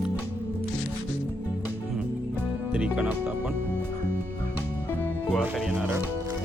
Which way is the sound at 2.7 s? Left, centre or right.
Centre.